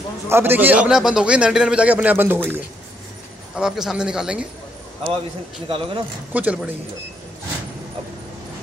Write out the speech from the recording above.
अब देखिए अपने आप बंद हो गई, 99 पे जाके अपने आप बंद हो गई है। अब आपके सामने निकालेंगे, अब आप इसे निकालोगे ना खुद चल पड़ेगी। अब।